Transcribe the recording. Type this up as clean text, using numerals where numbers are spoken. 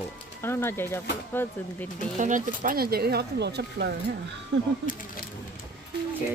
Nó chỉ cho phơ dừng tiền đi. Nó chỉ bán nhà chị họ lộ sắp lời ha.